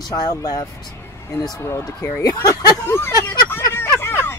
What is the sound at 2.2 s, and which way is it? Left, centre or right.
Speech, left.